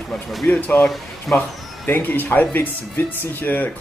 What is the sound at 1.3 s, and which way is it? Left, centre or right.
Speech, centre.